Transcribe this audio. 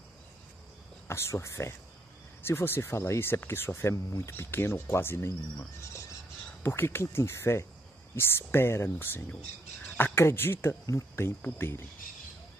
A sua fé. Se você fala isso, é porque sua fé é muito pequena ou quase nenhuma. Porque quem tem fé espera no Senhor, acredita no tempo dele.